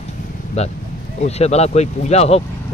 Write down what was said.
बस उससे बड़ा कोई पूजा हो।